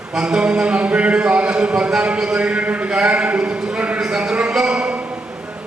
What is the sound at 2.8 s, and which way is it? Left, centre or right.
A man's voice, centre.